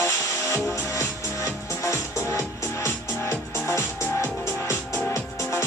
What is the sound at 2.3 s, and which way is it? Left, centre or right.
Music, left.